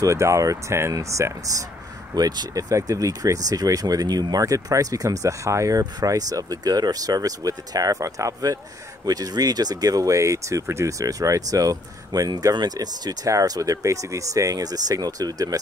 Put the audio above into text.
To $1.10, which effectively creates a situation where the new market price becomes the higher price of the good or service with the tariff on top of it, which is really just a giveaway to producers, right? So when governments institute tariffs, what they're basically saying is a signal to domestic